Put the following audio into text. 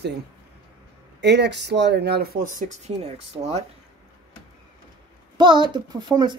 8X slot and not a full 16X slot. But the performance